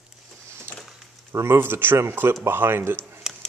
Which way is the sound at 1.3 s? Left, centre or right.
Right.